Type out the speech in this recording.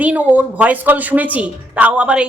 দিন ওর voice call শুনেছি, তাও আবার এই।